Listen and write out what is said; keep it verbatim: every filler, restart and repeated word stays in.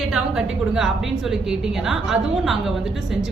கட்டி கொடுங்க அப்படின்னு சொல்லி கேட்டீங்கன்னா அதுவும் நாங்க வந்துட்டு செஞ்சு.